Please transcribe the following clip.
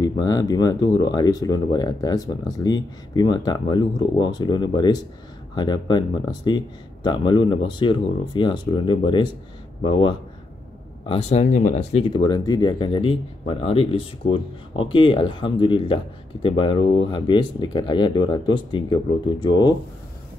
Bima tu huruf alif sebelum baris atas mad asli, bima ta'malu huruf waw sebelum baris hadapan mad asli, ta'maluna basir huruf ya sebelum baris bawah. Asalnya mad asli kita berhenti, dia akan jadi mad arid lisukun. Okey, alhamdulillah kita baru habis dekat ayat 237.